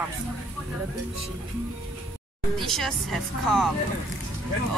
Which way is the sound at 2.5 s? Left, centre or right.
Centre.